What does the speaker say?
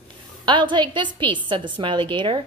I'll take this piece, said the Smiley Gator.